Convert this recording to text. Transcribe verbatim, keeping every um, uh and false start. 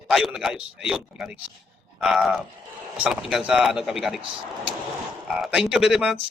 Tayo na nag-ayos. Ayun, Kamechanics. Ah, masarap pakinggan sa ano, Kamechanics. Ah, thank you very much.